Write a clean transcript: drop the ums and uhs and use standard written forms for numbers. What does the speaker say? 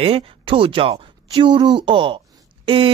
ထို့ကြောင့် ကျူရူအော့ A.